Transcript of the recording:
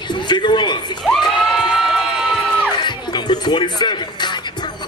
Figueroa. Number 27.